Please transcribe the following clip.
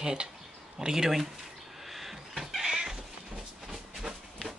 Head. What are you doing?